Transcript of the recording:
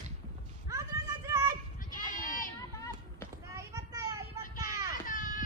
いいバッターよ、いいバッター。